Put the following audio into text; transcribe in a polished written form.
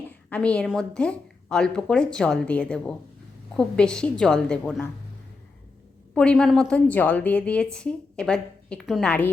আমি এর মধ্যে অল্প করে জল দিয়ে দেব, খুব বেশি জল দেব না, পরিমাণ মতন জল দিয়ে দিয়েছি। এবার একটু নাড়িয়ে।